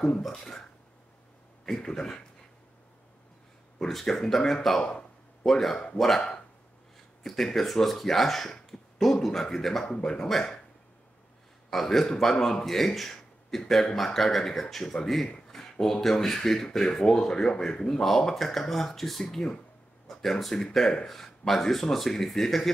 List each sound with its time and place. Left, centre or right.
0.2 s speech: centre
1.7 s speech: centre
4.0 s speech: centre
7.2 s speech: centre
11.7 s speech: centre
15.2 s a sound: left
15.7 s speech: centre